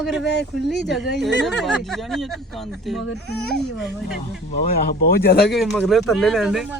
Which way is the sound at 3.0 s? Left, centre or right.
Left.